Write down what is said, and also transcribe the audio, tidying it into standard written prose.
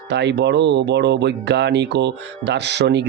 তাই বড় বড় বৈজ্ঞানিক ও দার্শনিক।